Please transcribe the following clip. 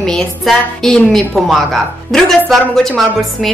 Mesece in mi pomaga. Druga stvar, mogoče malo bolj smešna,